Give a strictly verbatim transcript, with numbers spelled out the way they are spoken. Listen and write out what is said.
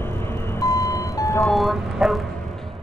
Doors open.